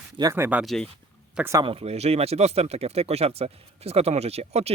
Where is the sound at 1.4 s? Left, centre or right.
Centre.